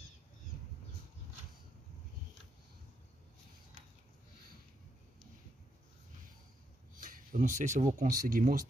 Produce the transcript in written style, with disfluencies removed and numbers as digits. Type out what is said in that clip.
Eu não sei se eu vou conseguir mostrar.